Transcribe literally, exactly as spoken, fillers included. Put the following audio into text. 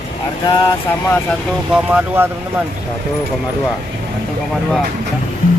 Harga sama satu koma dua teman-teman. satu koma dua. satu koma dua.